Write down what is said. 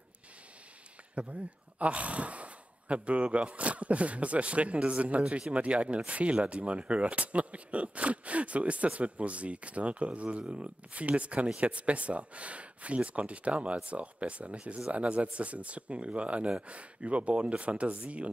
Dabei? Ach, Herr Bürger, das Erschreckende sind natürlich immer die eigenen Fehler, die man hört. So ist das mit Musik. Ne? Also vieles kann ich jetzt besser. Vieles konnte ich damals auch besser. Nicht? Es ist einerseits das Entzücken über eine überbordende Fantasie und